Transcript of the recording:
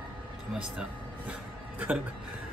来ました。